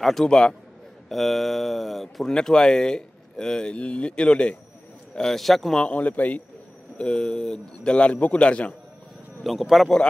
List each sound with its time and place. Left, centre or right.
0.0 s speech: centre
0.3 s speech: centre
1.0 s speech: centre
2.3 s speech: centre
5.1 s speech: centre
5.9 s a man's voice: left
7.1 s a man's voice: centre
9.4 s speech: centre